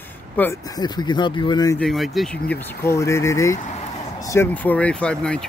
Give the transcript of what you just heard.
But if we can help you with anything like this, you can give us a call at 888-748-5929.